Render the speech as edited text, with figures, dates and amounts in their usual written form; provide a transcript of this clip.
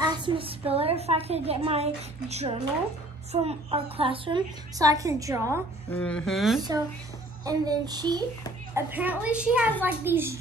Asked Miss Spiller if I could get my journal from our classroom so I can draw. So, and then she, apparently she has like these